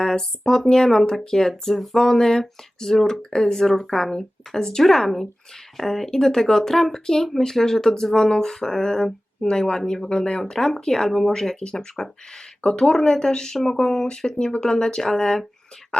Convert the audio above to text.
Spodnie, mam takie dzwony z rurkami, z dziurami. I do tego trampki. Myślę, że do dzwonów najładniej wyglądają trampki, albo może jakieś na przykład koturny też mogą świetnie wyglądać, ale